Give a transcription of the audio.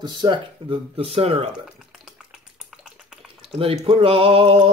the center of it. And then he put it all